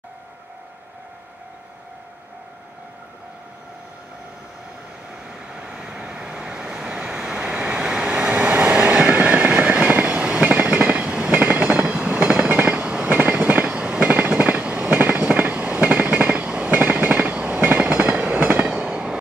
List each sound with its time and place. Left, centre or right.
5.1 s vehicle: centre
10.9 s train: centre
14.0 s train: right